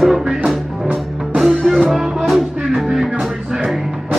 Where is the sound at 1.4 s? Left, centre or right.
Centre.